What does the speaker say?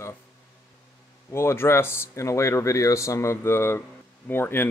We'll address in a later video some of the more